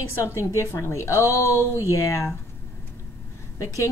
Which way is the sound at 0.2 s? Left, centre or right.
Left.